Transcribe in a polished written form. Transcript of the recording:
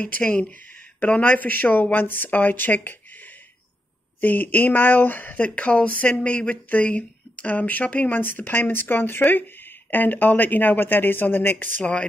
18. But I'll know for sure once I check the email that Coles sent me with the shopping once the payment's gone through, and I'll let you know what that is on the next slide.